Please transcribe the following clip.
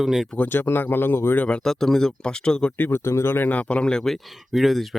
నేను ఇప్పుడు కొంచెంసేపు నాకు మళ్ళీ ఇంకొక వీడియో పెడతా. 9 ఫస్ట్ రోజు కొట్టి ఇప్పుడు 9 రోజులైనా పొలం లేకపోయి వీడియో తీసి.